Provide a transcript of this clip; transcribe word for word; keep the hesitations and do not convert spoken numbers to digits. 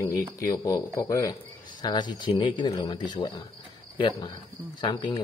Iki apa pokoke salah sijine iki lho mati suwek, Mah. Lihat, Mah. Sampingnya.